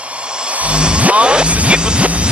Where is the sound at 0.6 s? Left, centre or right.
Right.